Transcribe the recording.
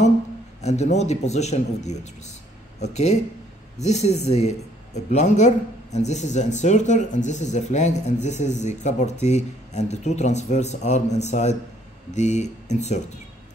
And no deposition of the uterus. Okay, this is the plunger, and this is the inserter, and this is the flank, and this is the copper T, and the two transverse arm inside the inserter.